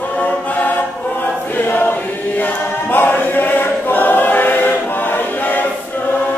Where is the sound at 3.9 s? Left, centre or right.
Left.